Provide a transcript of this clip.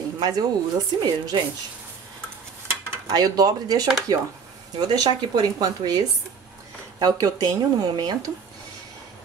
Mas eu uso assim mesmo, gente. Aí eu dobro e deixo aqui, ó. Eu vou deixar aqui por enquanto esse. É o que eu tenho no momento.